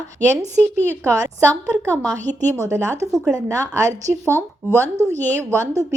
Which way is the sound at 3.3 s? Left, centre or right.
Right.